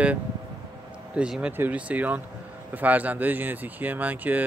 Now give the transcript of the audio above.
رژیم تروریست ایران به فرزندای ژنتیکی من که.